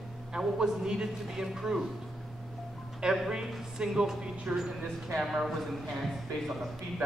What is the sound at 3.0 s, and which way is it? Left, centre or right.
A man's voice, centre.